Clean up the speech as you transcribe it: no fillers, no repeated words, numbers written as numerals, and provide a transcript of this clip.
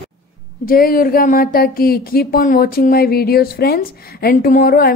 Jai Durga Mata Ki. Keep on watching my videos, friends, and tomorrow I